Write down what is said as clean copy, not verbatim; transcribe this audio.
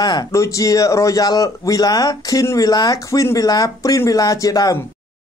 ដូចជា Royal Villa, King Villa, Queen Villa, Prince Villa ជាដើម។